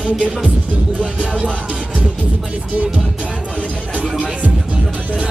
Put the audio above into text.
Memang suka buat lawak. Manis.